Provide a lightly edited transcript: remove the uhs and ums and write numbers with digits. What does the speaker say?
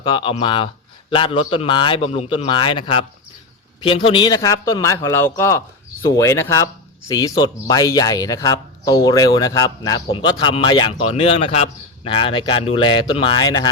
ก็เอามาราดรดต้นไม้บำรุงต้นไม้นะครับ เพียงเท่านี้นะครับ ต้นไม้ของเราก็สวยนะครับ สีสดใบใหญ่นะครับ โตเร็วนะครับนะผมก็ทำมาอย่างต่อเนื่องนะครับนะฮะในการดูแลต้นไม้นะฮะ